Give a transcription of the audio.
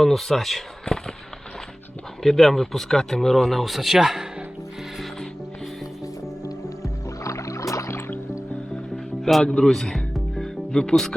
Усач. Підемо випускати Мирона Усача. Так, друзі, випускаємо.